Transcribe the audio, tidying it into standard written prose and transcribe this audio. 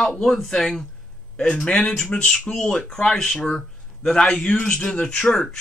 One thing in management school at Chrysler that I used in the church.